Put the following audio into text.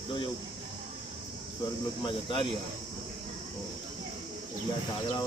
એવું સ્વર્ગલોકમાં જતા રહ્યા. એટલે આ કાગડા.